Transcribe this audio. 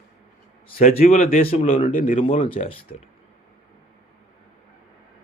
సజీవుల దేశంలో నుండి నిర్మూలన చేస్తాడు.